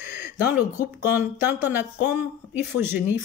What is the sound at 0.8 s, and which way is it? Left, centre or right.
Speech, centre.